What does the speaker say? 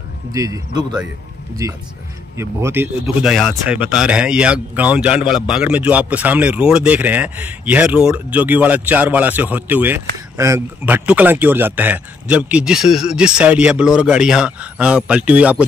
जी जी, दुखदाई है जी, ये बहुत ही दुखदाई हादसा है बता रहे हैं। यह गांव जांडवाला बागड़ में जो आप सामने रोड देख रहे हैं, यह रोड जोगीवाला चारवाला से होते हुए भट्टू कलां की ओर जाता है, जबकि जिस साइड यह बोलेरो गाड़ी यहाँ पलटी हुई आपको।